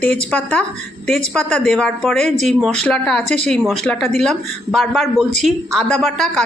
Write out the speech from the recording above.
তেজপাতা। তেজপাতা দেওয়ার পরে যেই মশলাটা আছে সেই মশলাটা দিলাম। বারবার বলছি, আদা বাটা,